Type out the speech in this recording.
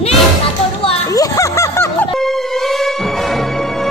Nih, 1, 2. Iya.